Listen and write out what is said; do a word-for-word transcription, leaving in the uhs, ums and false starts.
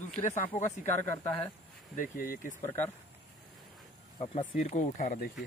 दूसरे सांपों का शिकार करता है। देखिए ये किस प्रकार अपना सिर को उठा रहा, देखिए।